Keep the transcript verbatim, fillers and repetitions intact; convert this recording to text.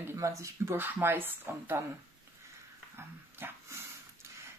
Indem man sich überschmeißt und dann, ähm, ja.